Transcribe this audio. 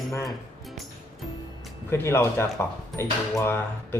มาก เพื่อที่เราจะปรับไอตัวตึง